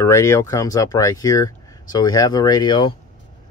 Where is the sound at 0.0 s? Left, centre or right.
Centre.